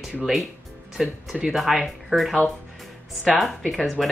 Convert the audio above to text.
Too late to do the high herd health stuff, because when